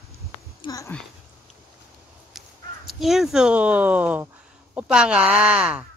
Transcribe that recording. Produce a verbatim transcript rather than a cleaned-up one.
인수 오빠가.